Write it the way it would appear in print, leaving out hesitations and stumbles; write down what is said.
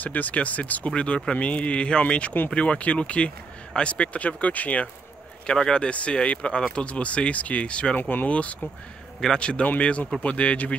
Certeza que ia ser descobridor para mim e realmente cumpriu aquilo que a expectativa que eu tinha. Quero agradecer aí a todos vocês que estiveram conosco. Gratidão mesmo por poder dividir.